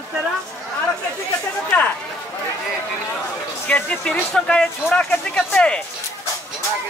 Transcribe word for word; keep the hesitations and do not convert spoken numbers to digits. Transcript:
ଆର KG କେତେ ଟଙ୍କା? KG ତିରିଶ ଟଙ୍କା। ଏ ଛୋଡ଼ା କେଜି କେତେ?